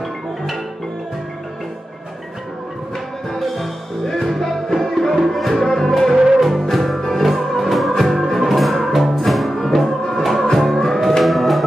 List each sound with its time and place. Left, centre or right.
3.3 s music: centre
6.1 s music: centre
6.7 s music: centre